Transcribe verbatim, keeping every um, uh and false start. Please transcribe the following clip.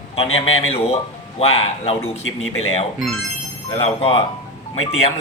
ตอนเนี้ยแม่ไม่รู้ว่าเราดูคลิปนี้ไปแล้ว อืม แล้วเราก็ไม่เตรียม